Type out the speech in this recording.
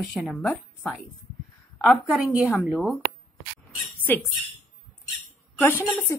Question number 5। अब करेंगे हम लोग 6। Question number 6।